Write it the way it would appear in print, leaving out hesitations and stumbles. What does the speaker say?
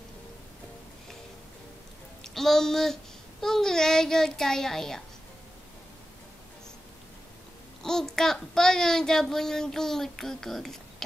Mama, tunggu aja saya. Muka pada penonton betul.